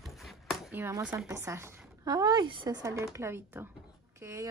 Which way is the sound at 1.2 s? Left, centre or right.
Centre.